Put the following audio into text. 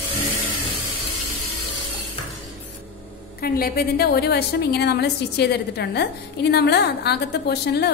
കണ്ടില്ലേ, ഇപ്പൊ ഇതിന്റെ ഒരു വശം ഇങ്ങനെ നമ്മൾ സ്റ്റിച്ച് ചെയ്തെടുത്തിട്ടുണ്ട്. ഇനി നമ്മൾ അകത്തെ പോർഷനിൽ